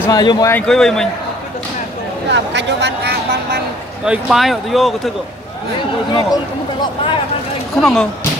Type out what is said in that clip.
ស្មាយកមកឯងអង្គុយវិញមិញ កាច់យកបានបាន ទៅបាយទៅយកទៅធ្វើក្នុងក្នុង។